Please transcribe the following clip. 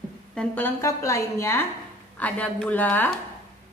Dan pelengkap lainnya ada gula.